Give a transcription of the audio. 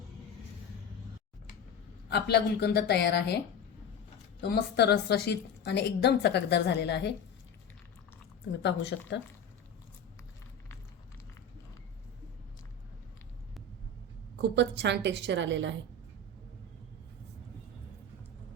आपला गुलकंद तयार आहे. तो मस्त रसरशीत आणि एकदम चकाकदार झालेला आहे. तुम्ही पाहू शकता. खूपच छान टेक्स्चर आलेलं आहे.